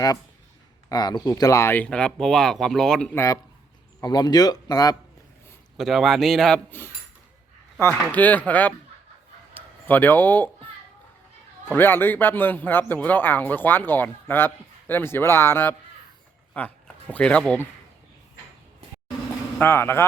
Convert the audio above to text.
ครับ ลูกสูบจะลายนะครับ เพราะว่าความร้อนนะครับ ความร้อนเยอะนะครับ ก็จะประมาณนี้นะครับ โอเคนะครับ ก็เดี๋ยว ขออนุญาตลื้อแป๊บนึงนะครับเดี๋ยวผมต้องอ่างไปคว้านก่อนนะครับจะได้ไม่เสียเวลานะครับ โอเคนะครับผม นะครับ